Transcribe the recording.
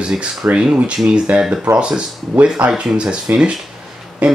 Screen, which means that the process with iTunes has finished. And